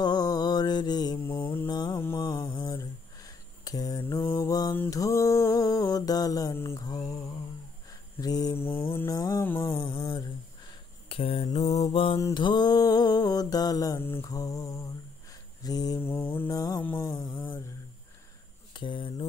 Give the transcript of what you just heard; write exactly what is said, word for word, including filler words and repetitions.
রে মন আমার, কেন বান্ধ দালান ঘর? রে মন আমার, কেন বান্ধ দালান ঘর? রে মন আমার, কেন।